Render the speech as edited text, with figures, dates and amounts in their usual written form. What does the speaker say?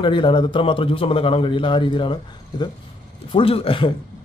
കഴിയില്ല, അത് എത്രമാത്രം ജ്യൂസ് ഉണ്ടെന്ന് കാണാൻ കഴിയില്ല. ആ രീതിയിലാണ് ഇത് ഫുൾ ജ്യൂസ്.